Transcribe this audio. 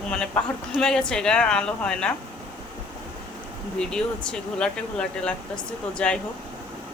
মানে পাহাড় কমে গেছে গা, আলো হয় না, ভিডিও হচ্ছে ঘোলাটে ঘোলাটে লাগতেছে। তো যাই হোক।